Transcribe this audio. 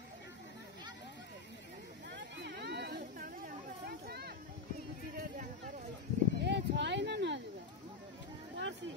ए छैन।